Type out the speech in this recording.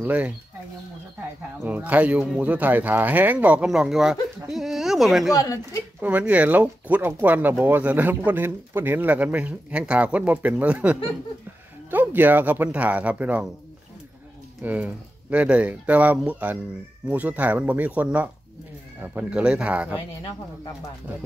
เลย ใครอยู่หมู่สุดท้ายถาม เออ ใครอยู่หมู่สุดท้ายถ่า แฮงบอกกับน้องอยู่ว่า เออ บ่แม่น บ่แม่นเอื้อยลาวขุดเอาก่อนล่ะบ่ว่าซั่นนะ เพิ่นเห็นแล้วกันไม่แฮงถ่าคนบ่เป็นมา จบเกี่ยวครับ เพิ่นถ่าครับพี่น้อง เออ เลยได้ แต่ว่าอันหมู่สุดท้ายมันบ่มีคนเนาะ เพิ่นก็เลยถ่าครับ สวยเนี่ยเนาะ เขาก็กลับบ้านเบิด